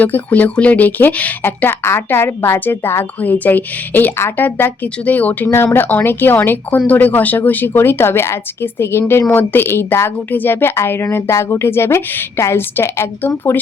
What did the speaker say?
খুলে খুলে রেখে একটা আটার বাজে দাগ হয়ে যায়। এই আটার দাগ কিছুতেই ওঠে না। আমরা অনেকে অনেকক্ষণ ধরে ঘষাঘষি করি, তবে আজকে সেকেন্ডের মধ্যে এই দাগ উঠে যাবে, আয়রনের দাগ উঠে যাবে, টাইলসটা একদম।